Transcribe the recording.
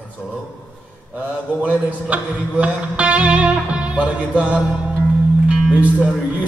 Solo. Gue mulai dari sebelah kiri gue, pada gitar Mr.